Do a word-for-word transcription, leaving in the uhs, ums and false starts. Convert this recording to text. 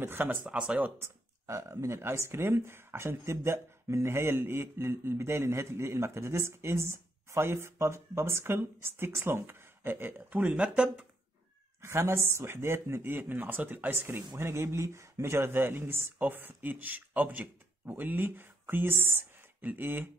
خمس عصايات آه، من الايس كريم عشان تبدا من نهاية الايه؟ البداية لنهاية الايه؟ المكتب. The desk is five popsicle sticks long. آه، آه، طول المكتب خمس وحدات من الايه؟ من عصاية الايس كريم. وهنا جايب لي measure the length of each object، بيقول لي قيس الايه؟